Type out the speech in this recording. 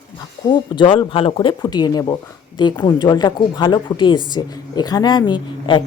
খুব জল ভালো করে ফুটিয়ে নেব। দেখুন জলটা খুব ভালো ফুটে এসছে। এখানে আমি এক